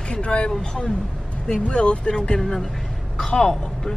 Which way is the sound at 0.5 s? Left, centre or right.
Centre.